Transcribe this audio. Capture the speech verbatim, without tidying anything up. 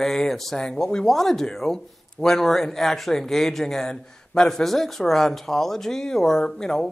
Way of saying what we want to do when we're in actually engaging in metaphysics or ontology or, you know,